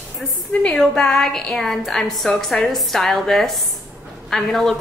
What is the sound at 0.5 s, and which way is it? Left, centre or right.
A woman's voice, centre.